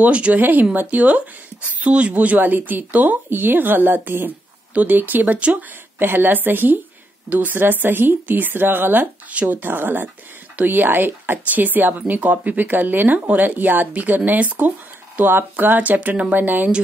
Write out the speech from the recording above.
गोश जो है हिम्मती और सूझबूझ वाली थी, तो ये गलत है। तो देखिए बच्चों, पहला सही, दूसरा सही, तीसरा गलत, चौथा गलत। तो ये आए अच्छे से आप अपनी कॉपी पे कर लेना और याद भी करना है इसको। तो आपका चैप्टर नंबर 9 जो।